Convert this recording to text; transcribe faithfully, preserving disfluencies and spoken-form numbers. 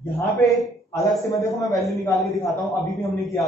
यहाँ पे अलग से मैं देखो मैं वैल्यू निकाल के दिखाता हूं, अभी भी हमने किया।